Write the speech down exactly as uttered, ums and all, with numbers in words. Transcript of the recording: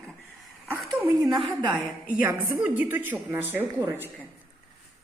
А хто мені нагадає, як звуть діточок нашої курочки?